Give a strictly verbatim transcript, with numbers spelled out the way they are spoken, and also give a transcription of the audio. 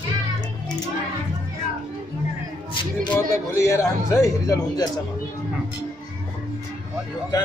म त भोलि यहाँ राख्नुहोस् है, रिजल्ट हुन्छ।